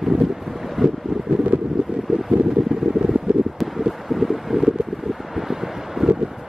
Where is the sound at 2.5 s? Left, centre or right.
Centre.